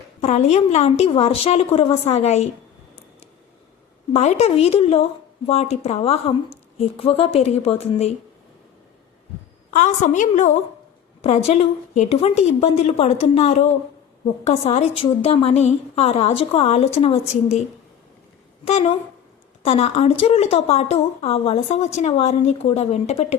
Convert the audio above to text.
ప్రళయం లాంటి వర్షాలు కురవసాగాయి. బయట వీధుల్లో వాటి ప్రవాహం ఎక్కువగా పెరిగిపోతుంది. ఆ సమయంలో ప్రజలు ఎటువంటి ఇబ్బందులు పడుతున్నారో ఒక్కసారి చూద్దామని ఆ రాజుకు ఆలోచన వచ్చింది. తను తన అనుచరులతో పాటు ఆ వలస వచ్చిన వారిని కూడా వెంటపెట్టు.